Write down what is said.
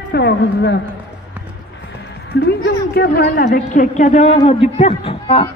14. Louison Cavoil avec Cador du Père 3.